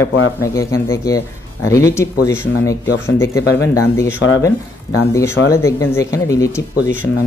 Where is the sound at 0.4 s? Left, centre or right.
Centre.